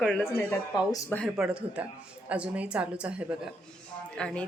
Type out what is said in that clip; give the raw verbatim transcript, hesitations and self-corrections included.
कळलंच नाही, त्यात पाऊस बाहेर पडत होता, अजूनही चालूच आहे बघा. आणि.